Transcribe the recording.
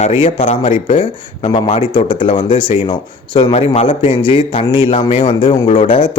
நிறைய பராமரிப்பு நம்ம மாடி தோட்டத்தில் வந்து செய்யணும். ஸோ இது மாதிரி மழை பெஞ்சு தண்ணி இல்லாமல் வந்து உங்களோட